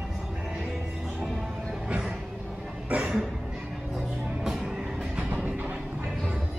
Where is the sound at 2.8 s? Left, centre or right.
Right.